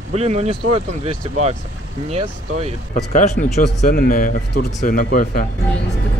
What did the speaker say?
Блин, ну не стоит он 200 баксов. Не стоит. Подскажешь мне, что с ценами в Турции на кофе? Я не.